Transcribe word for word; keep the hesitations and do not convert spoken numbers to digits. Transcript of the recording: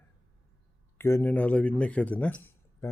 Gönlünü alabilmek adına.